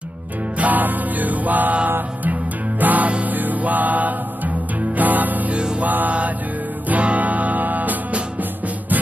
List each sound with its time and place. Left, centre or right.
0.6 s music: right
1.9 s music: right
2.8 s music: right
5.5 s music: right
5.8 s music: right